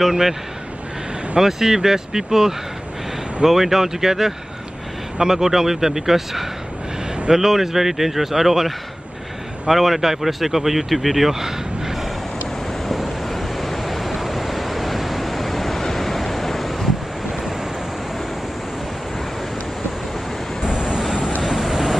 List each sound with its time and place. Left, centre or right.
0.1 s speech: centre
1.4 s speech: centre
11.3 s a sound: centre
12.8 s waves: centre
15.8 s vehicle: centre
17.3 s waves: centre
20.6 s vehicle: centre
21.4 s vehicle: centre